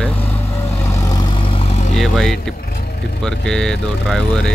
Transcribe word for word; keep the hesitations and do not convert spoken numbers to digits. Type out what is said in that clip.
ये भाई tip tipper के दो ड्राइवर है।